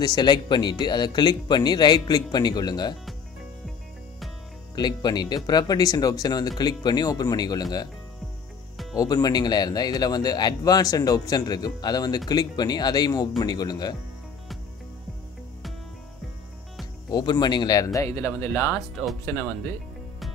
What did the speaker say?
Select பண்ணிவிட்டு அதை click பண்ணி ரைட் கிளிக் பண்ணிக்கொள்ளுங்க. கிளிக் பண்ணிவிட்டு ப்ராப்பர்ட்டிஸ் என்ற ஆப்ஷனை வந்து கிளிக் பண்ணி ஓப்பன் பண்ணிக்கொள்ளுங்க. ஓப்பன் பண்ணிங்களா இருந்தால் இதில் வந்து அட்வான்ஸ் என்ற ஆப்ஷன் இருக்கும். அதை வந்து கிளிக் பண்ணி அதையும் ஓப்பன் பண்ணிக்கொள்ளுங்க. ஓப்பன் பண்ணிங்களா இருந்தால் இதில் வந்து லாஸ்ட் ஆப்ஷனை வந்து